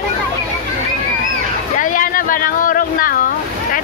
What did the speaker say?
Si Aliana ba nangurog na oh. Kahit